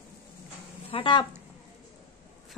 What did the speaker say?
Shut up.